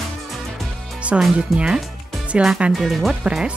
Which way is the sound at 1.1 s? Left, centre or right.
Right.